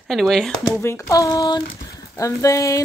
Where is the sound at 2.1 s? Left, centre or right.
Left.